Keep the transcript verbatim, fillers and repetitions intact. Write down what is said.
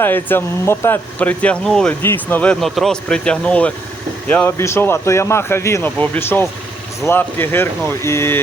Мопед притягнули, дійсно видно, трос притягнули. Я обійшов, а то Yamaha Vino, бо обійшов, з лапки гиркнув і.